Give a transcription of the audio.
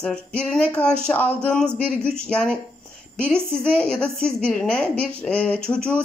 Birine karşı aldığınız bir güç, yani biri size ya da siz birine bir çocuğu.